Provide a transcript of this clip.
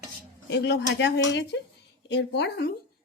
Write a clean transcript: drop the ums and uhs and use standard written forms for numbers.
এগুলো ভাজা হয়ে গেছে। এরপর আমি